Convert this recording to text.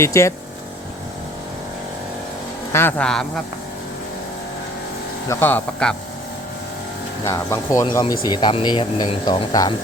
47 53ครับ แล้วก็ประกับ บางโคนก็มีสีตามนี้ครับ1 2 3